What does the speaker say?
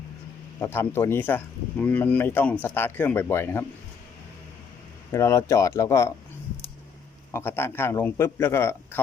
เราทำตัวนี้ซะมันไม่ต้องสตาร์ทเครื่องบ่อยๆนะครับ เวลาเราจอดเราก็ เอาขาตั้งข้างลงปุ๊บแล้วก็เข้า